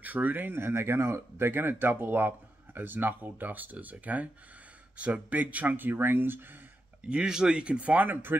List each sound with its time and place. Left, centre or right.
0.0 s speech: right
7.1 s speech: centre
8.0 s speech: right